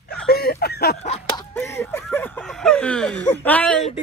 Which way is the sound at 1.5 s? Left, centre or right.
Centre.